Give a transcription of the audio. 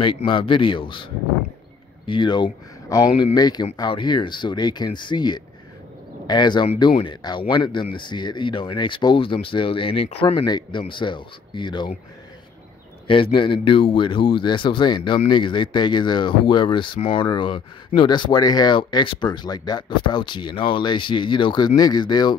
Make my videos. You know, I only make them out here so they can see it as I'm doing it. I wanted them to see it, you know, and expose themselves and incriminate themselves, you know. It has nothing to do with who's, that's what I'm saying. Dumb niggas, they think it's whoever is smarter or, you know, that's why they have experts like Dr. Fauci and all that shit, you know, because niggas, they'll